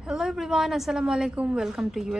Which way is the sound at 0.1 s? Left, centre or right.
Centre.